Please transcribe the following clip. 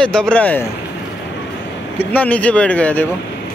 दब रहा है, कितना नीचे बैठ गया देखो।